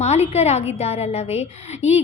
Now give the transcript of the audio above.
ಮಾಲೀಕರಾಗಿದ್ದಾರಲ್ಲವೇ? ಈ.